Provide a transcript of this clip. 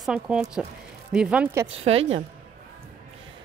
Les 24 feuilles.